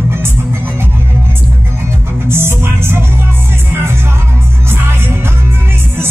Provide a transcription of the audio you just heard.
So I drove off in my car, crying underneath the